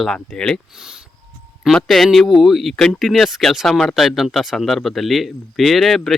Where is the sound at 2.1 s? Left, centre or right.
Centre.